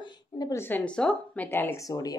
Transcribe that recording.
In the presence of metallic sodium.